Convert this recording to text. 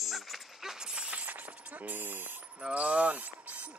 Don.